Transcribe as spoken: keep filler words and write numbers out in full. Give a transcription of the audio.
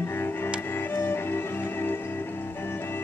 (no speech)